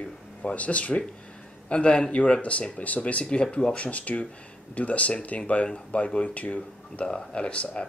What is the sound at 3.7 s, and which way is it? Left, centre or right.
Speech, left.